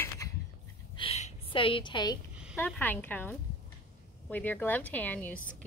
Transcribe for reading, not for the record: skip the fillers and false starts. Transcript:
So you take the pine cone with your gloved hand, you